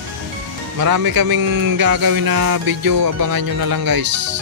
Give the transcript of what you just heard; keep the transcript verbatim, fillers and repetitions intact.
Marami kaming gagawin na video, abangan nyo na lang guys.